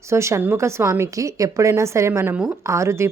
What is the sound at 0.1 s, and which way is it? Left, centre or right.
A woman's voice, right.